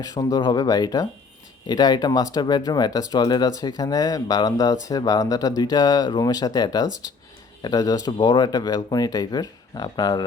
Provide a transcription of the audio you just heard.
সুন্দর হবে বাড়িটা। এটা একটা master bedroom, attach toilet আছে এখানে, বারান্দা আছে। বারান্দাটা দুইটা রুমের সাথে অ্যাটাচড। এটা জাস্ট বড় একটা ব্যালকনি টাইপের আপনার।